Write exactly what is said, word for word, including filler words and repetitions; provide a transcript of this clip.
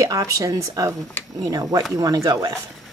Options of, you know, what you want to go with.